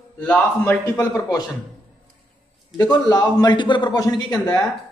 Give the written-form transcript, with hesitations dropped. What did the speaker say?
Law of multiple proportion. دیکھو، law of multi pool proportion کی کہندا ہے؟